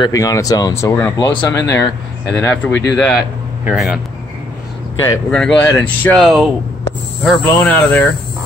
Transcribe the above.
Dripping on its own. So we're going to blow some in there, and then after we do that, here, hang on. Okay, we're going to go ahead and show her blowing out of there.